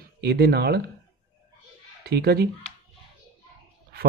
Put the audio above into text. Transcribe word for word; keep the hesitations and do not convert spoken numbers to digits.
ایہدے نال، ٹھیک آ جی۔